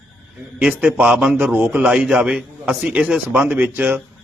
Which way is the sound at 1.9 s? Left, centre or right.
Centre.